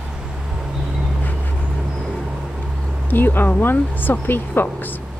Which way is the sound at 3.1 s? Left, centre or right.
Left.